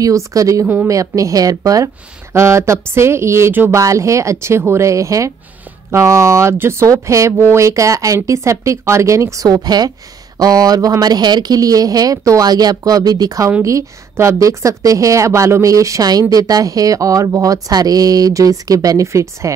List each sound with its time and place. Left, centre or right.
0.0 s speech: right
2.3 s speech: right
3.7 s speech: right
13.7 s speech: right